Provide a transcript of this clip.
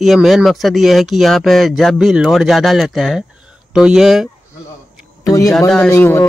ये मेन मकसद ये है कि यहाँ पे जब भी लोड ज़्यादा लेते हैं तो ये बंद नहीं होता।